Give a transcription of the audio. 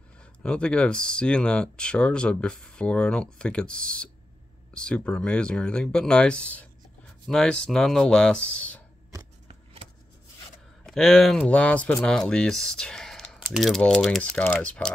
I don't think I've seen that Charizard before. I don't think it's super amazing or anything, but nice. Nice nonetheless. And last but not least, the Evolving Skies pack.